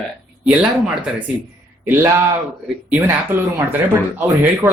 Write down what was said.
ಎಲ್ಲಾರು ಮಾಡ್ತಾರೆ. ಸಿ, ಎಲ್ಲಾ ಈವನ್ ಆಪಲ್ ಅವರು ಮಾಡ್ತಾರೆ, ಬಟ್ ಅವ್ರು ಹೇಳ್ಕೊಳ್ಳ.